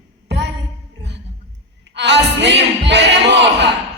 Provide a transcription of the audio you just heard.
Далі ранок. А з ним перемога!